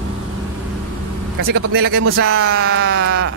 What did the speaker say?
Kasi kapag nilagay mo sa